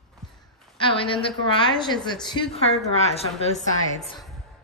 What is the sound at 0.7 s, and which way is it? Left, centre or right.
A woman's voice, centre.